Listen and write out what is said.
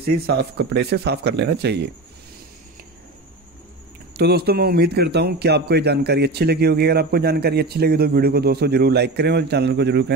साफ कपड़े से साफ कर लेना चाहिए। तो दोस्तों मैं उम्मीद करता हूं कि आपको ये जानकारी अच्छी लगी होगी। अगर आपको जानकारी अच्छी लगी तो वीडियो को दोस्तों जरूर लाइक करें और चैनल को जरूर करें।